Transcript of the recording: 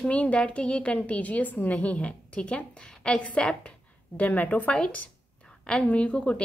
Mean that कि ये contiguous नहीं है, ठीक है, accept dermatophytes and.